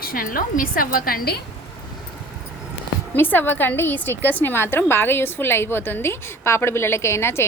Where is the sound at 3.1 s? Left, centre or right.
Left.